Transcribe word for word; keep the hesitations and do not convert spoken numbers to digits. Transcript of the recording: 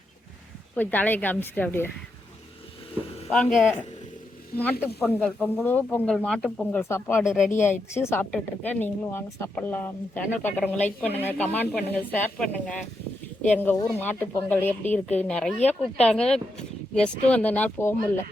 போய் தலையை காமிச்சிட்டு அப்படியே வாங்க. மாட்டுப் பொங்கல், பொங்கலோ பொங்கல், மாட்டுப் பொங்கல் சாப்பாடு ரெடி ஆயிடுச்சு. சாப்பிட்டுட்டு இருக்கேன். நீங்களும் வாங்க சாப்பிட்லாம். சேனல் பார்க்குறவங்க லைக் பண்ணுங்கள், கமெண்ட் பண்ணுங்கள், ஷேர் பண்ணுங்கள். எங்கள் ஊர் மாட்டுப் பொங்கல் எப்படி இருக்குது? நிறைய கூப்பிட்டாங்க. கெஸ்ட்டு வந்தனால போக முடியல.